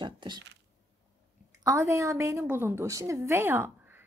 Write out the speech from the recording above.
A veya B'nin bulunduğu. Şimdi veya.